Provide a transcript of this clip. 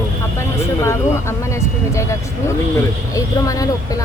ಅಪ್ಪನ ಹೆಸರು ಬಾಬು, ಅಮ್ಮನ ಹೆಸರು ವಿಜಯಲಕ್ಷ್ಮಿ. ಇಬ್ಬರು ಮನೇಲಿ ಒಪ್ಪಿಲ್ಲ.